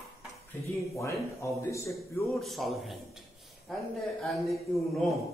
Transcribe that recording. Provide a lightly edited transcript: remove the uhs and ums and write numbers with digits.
Freezing point of this pure solvent, and you know.